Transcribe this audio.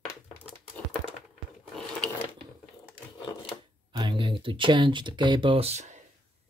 I'm going to change the cables.